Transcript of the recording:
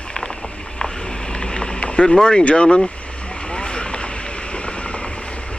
Good morning, gentlemen.